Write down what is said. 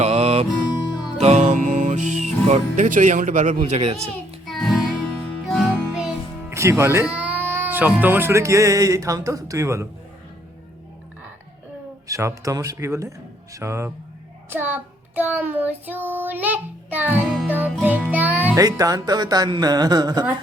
সপ্তম দেখেছো, এই আঙুলটা বারবার ভুল জায়গায় যাচ্ছে। কি বলে সপ্তম সুরে কি? এই এই থাম তো, তুমি বলো। সপ্তম কি বলে? সপ্তম সুরে তান তবে তান। এই তান তবে তান না।